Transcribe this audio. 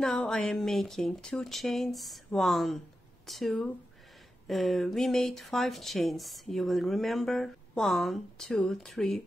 Now I am making 2 chains, 1, 2. We made 5 chains, you will remember. 1, 2, 3,